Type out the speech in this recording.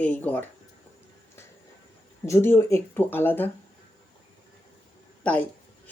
এই গড়, যদিও একটু আলাদা। তাই।